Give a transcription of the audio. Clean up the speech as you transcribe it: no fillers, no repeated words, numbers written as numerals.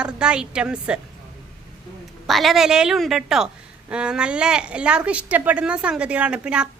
Items പല വിലയിലും ഉണ്ട് കേട്ടോ. നല്ല എല്ലാവർക്കും ഇഷ്ടപ്പെടുന്ന സംഗതികളാണ്. പിന്നെ.